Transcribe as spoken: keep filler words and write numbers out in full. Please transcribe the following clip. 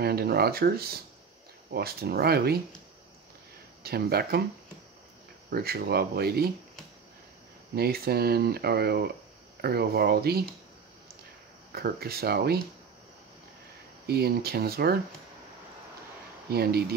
Brandon Rogers, Austin Riley, Tim Beckham, Richard Lovelady, Nathan Ario, Eovaldi, Curt Casali, Ian Kinsler, Yandy.